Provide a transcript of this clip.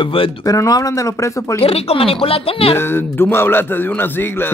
Perfecto. Pero no hablan de los presos políticos. Qué rico manipular dinero. Tú me hablaste de una sigla.